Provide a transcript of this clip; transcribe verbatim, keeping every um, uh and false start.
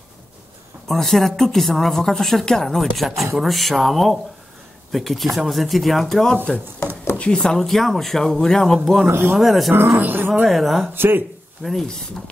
Buonasera a tutti, sono l'avvocato Cerchiara, noi già ci conosciamo perché ci siamo sentiti altre volte. Ci salutiamo, ci auguriamo buona primavera, siamo già in primavera? Sì. Benissimo.